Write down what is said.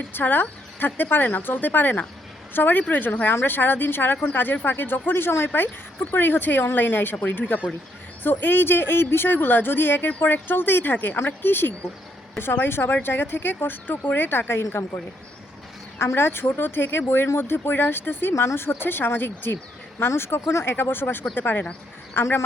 ছাড়া থাকতে পারে না, চলতে পারে না। সবারই প্রয়োজন হয়। আমরা সারাদিন সারাক্ষণ কাজের ফাঁকে যখনই সময় পাই, হুট করেই হচ্ছে এই অনলাইনে আইসা পড়ি, ঢুইকা পড়ি। সো এই যে এই বিষয়গুলা যদি একের পর এক চলতেই থাকে, আমরা কি শিখব? সবাই সবার জায়গা থেকে কষ্ট করে টাকা ইনকাম করে। আমরা ছোট থেকে বইয়ের মধ্যে পইড়া আসতেছি, মানুষ হচ্ছে সামাজিক জীব। মানুষ কখনো একা বসবাস করতে পারে না। আমরা।